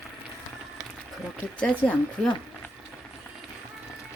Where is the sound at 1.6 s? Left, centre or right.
Centre.